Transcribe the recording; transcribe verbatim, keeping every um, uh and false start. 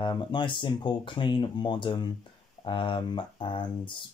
Um, nice, simple, clean, modern, um, and